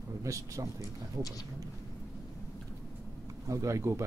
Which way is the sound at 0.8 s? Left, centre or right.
Left.